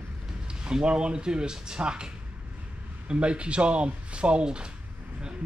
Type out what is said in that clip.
And what I want to do is attack and make his arm fold.